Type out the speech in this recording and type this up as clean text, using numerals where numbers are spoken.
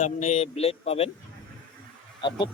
আপনি ব্লেড পাবেন। আর।